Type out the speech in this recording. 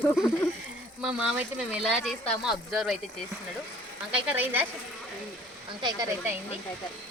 మా మామ అయితే మేము ఎలా చేస్తామో అబ్జర్వ్ అయితే చేస్తున్నాడు. వంకాయ కర్రీ అయిందా? వంకాయ కర్రీ అయితే అయింది.